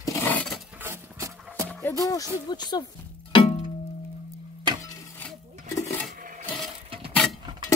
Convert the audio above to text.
Я думал, что тут будет часов.